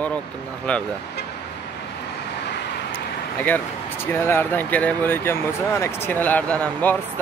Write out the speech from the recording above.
Bor оптом narxlarda. Agar kichkinalardan kerak bo'layotgan bo'lsa, mana kichkinalardan ham bor.